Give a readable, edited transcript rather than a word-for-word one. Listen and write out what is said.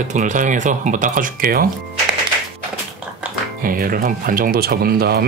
아세톤을 사용해서 한번 닦아줄게요. 얘를 한 반 정도 잡은 다음에.